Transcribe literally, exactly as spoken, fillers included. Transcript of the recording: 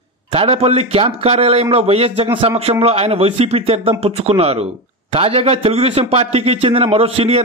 Tadepalli camp కార్యాలయంలో YS Jagan సమక్షంలో ఆయన వైసీపీ తీర్థం పుచ్చుకున్నారు. తాజాగా తెలుగుదేశం పార్టీకి చెందిన మరో సీనియర్